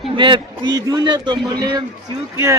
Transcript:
મેં પીધું ને તો મને એમ થયું કે.